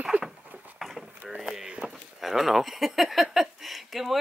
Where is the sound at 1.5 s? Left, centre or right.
Centre.